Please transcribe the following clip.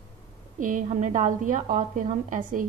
ये हमने डाल दिया और फिर हम ऐसे ही।